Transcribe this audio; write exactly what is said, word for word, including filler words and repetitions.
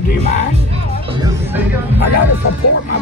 Do you mind? I gotta support my.